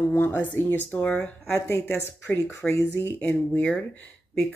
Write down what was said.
Want us in your store. I think that's pretty crazy and weird.